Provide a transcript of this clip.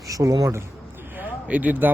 16 model. এটির দাম।